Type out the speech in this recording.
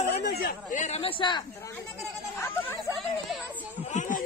Ramesh.